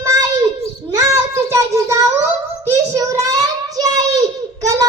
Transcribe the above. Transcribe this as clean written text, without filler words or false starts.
माई, नाव तिच्या जिजाऊ, ती शिवरायांची आई. कलम.